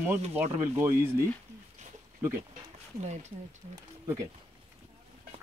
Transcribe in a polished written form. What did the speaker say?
More water will go easily. Look at. Right. Look at.